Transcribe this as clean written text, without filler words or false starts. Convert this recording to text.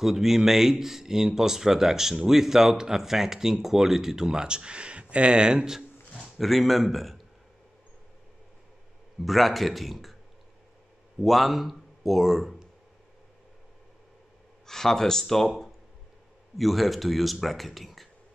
Could be made in post-production without affecting quality too much. And remember, bracketing, one or half a stop, you have to use bracketing.